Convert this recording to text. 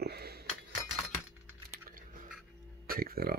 Take that off.